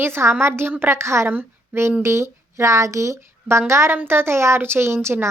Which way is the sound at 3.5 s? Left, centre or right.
Right.